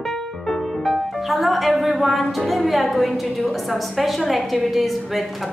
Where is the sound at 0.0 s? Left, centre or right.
Centre.